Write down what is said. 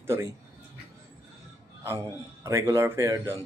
Victory. Ang regular fare doon,